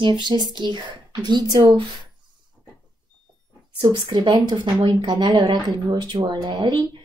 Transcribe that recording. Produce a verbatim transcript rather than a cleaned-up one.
Wszystkich widzów, subskrybentów na moim kanale Orakel Miłości u Oleli.